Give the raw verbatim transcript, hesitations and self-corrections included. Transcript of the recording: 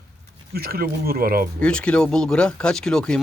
üç kilo bulgur var abi burada. üç kilo bulgura kaç kilo kıyma?